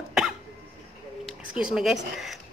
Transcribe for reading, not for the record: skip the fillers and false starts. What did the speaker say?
Excuse me, guys.